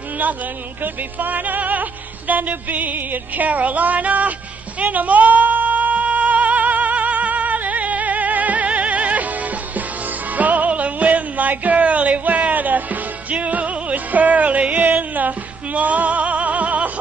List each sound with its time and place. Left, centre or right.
1.2 s music: right
10.3 s music: right